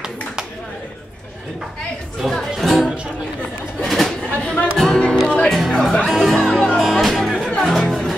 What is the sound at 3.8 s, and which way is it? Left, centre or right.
Chatter, centre.